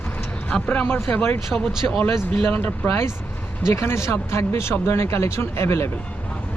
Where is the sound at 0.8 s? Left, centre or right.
Left.